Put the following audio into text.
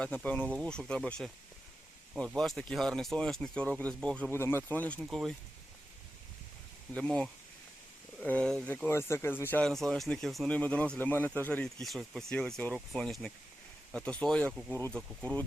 Напевно, ловушок треба ще. Ось, бачите, який гарний соняшник. Цього року десь Бог вже буде мед соняшниковий. Для когось це, звичайно, соняшник є основний медонос, для мене це вже рідкість, що посіяли цього року соняшник. А то соя, кукурудза, кукурудза.